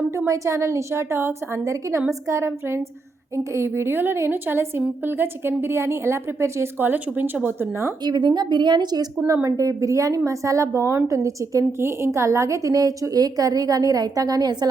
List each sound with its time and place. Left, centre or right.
0.3 s a woman's voice: right
8.0 s a woman's voice: right
9.2 s a woman's voice: right
11.8 s a woman's voice: right